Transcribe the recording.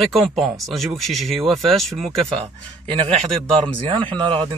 Récompense، نجيبوك شي شهيوه فاش في المكافأة، يعني غير حضي الدار مزيان وحنا راه غادي.